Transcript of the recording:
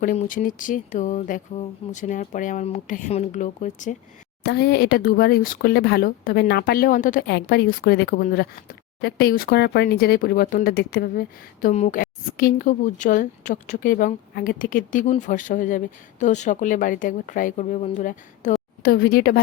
করে মুছে নিচ্ছি। তো দেখো, মুছে নেওয়ার পরে আমার মুখটা কেমন গ্লো করছে। তাই এটা দুবার ইউজ করলে ভালো, তবে না পারলেও অন্তত একবার ইউজ করে দেখো বন্ধুরা। তো একটা ইউজ করার পরে নিজেরাই পরিবর্তনটা দেখতে পাবে। তো মুখ, স্কিন খুব উজ্জ্বল, চকচকে এবং আগের থেকে দ্বিগুণ ফর্সা হয়ে যাবে। তো সকলে বাড়িতে একবার ট্রাই করবে বন্ধুরা। তো ভিডিওটা।